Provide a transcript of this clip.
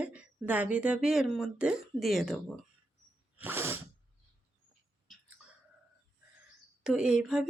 দাবি দাবি এর মধ্যে দিয়ে দেবো। তো এইভাবে।